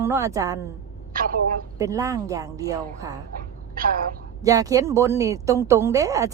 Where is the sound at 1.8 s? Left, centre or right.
Centre.